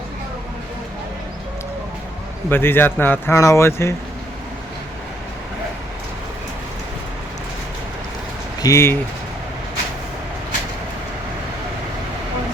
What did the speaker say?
બધી જાતના અથાણા હોય છે. ઘી.